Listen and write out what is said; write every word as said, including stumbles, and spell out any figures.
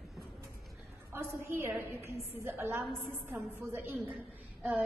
Also here you can see the alarm system for the ink. Uh,